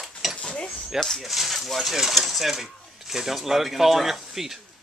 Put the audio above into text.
This? Yep. Yes. Watch out, 'cause it's heavy. Okay, don't let it fall on your feet.